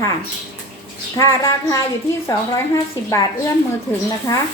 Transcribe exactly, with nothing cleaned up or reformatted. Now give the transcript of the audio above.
ค่ะ ค่ะราคาอยู่ที่ สองร้อยห้าสิบ บาทเอื้อมมือถึงนะคะ